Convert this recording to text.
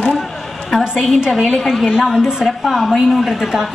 அவர் செய்கின்ற வேலைகள் எல்லாம் வந்து சிறப்பாக அமையணுன்றதுக்காக.